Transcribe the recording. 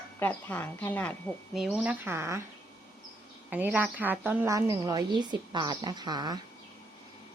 กระถางขนาด 6 นิ้วนะคะ อันนี้ราคาต้นละ 120 บาทนะคะ